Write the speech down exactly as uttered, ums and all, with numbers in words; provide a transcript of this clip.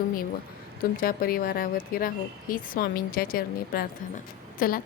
तुम्ही व तुमच्या परिवारावरती राहो हीच स्वामींच्या चरणी प्रार्थना. चला.